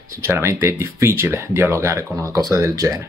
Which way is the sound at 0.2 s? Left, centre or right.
Right.